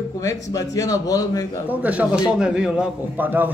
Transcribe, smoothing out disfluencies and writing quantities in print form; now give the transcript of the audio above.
Como é que se batia na bola? Como é que... Então deixava só o Nelinho lá, pô, pagava.